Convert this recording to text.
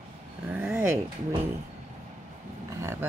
All right, we have a